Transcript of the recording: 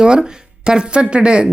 Your perfect day.